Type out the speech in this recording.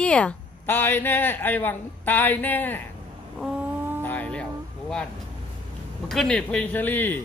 ตายแน่ ไอ้หวังตายแน่ โอ้ ตายแล้วเมื่อวาน เมื่อคืนนี่เพลงเชอรี่